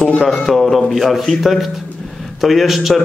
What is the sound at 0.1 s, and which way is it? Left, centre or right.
Speech, centre.